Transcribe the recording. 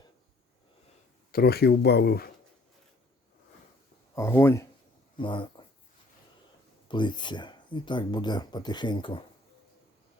Трохи убавив огонь на плитці. І так буде потихеньку.